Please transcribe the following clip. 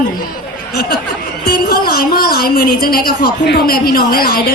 ตื่นคนหลายมาหลายมือนี้จังไหนก็ขอบคุณพ่อแม่พี่น้องหลายๆเด้อ